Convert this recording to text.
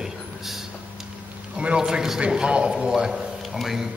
I mean, I think a big part of why, I mean,